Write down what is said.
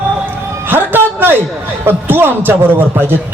हरकत नाही, पण तू आमच्या बरोबर पाहिजे.